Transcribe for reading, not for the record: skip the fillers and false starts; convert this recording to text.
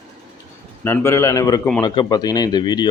நண்பர்கள் அனைவருக்கும் வணக்கம். பார்த்தீங்கன்னா இந்த வீடியோ.